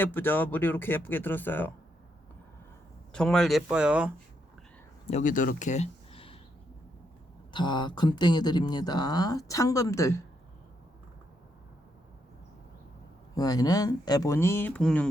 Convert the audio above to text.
예쁘죠? 물이 이렇게 예쁘게 들었어요. 정말 예뻐요. 여기도 이렇게 다 금땡이들입니다. 창금들. 이 아이는 에보니 복륜.